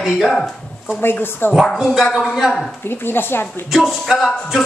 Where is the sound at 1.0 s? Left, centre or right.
Left.